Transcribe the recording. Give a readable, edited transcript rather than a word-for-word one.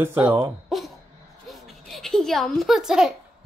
했어요. 이게 안 맞아요.